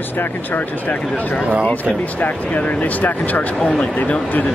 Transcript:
Stack and charge and stack and discharge. These can be stacked together, and they stack and charge only. They don't do the